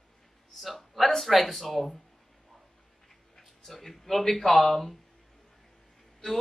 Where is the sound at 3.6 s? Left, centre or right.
Centre.